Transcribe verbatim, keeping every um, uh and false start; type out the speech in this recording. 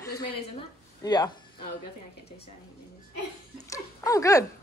There's mayonnaise in that? Yeah. Oh, good thing I can't taste that. I hate mayonnaise. Oh, good.